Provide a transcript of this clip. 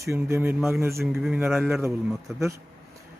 Demir, magnezyum gibi mineraller de bulunmaktadır.